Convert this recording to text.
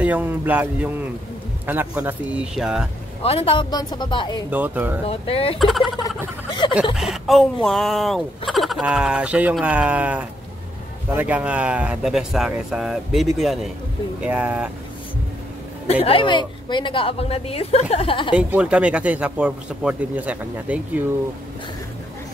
Yung vlog, yung anak ko na si Isha. O, anong tawag doon sa babae? Daughter. Daughter. Oh, wow! Siya yung talagang the best sa akin. Sa baby ko yan eh. Kaya medyo Ay, may nag-aabang na dito. Thankful kami kasi sa supportive niyo sa kanya. Thank you.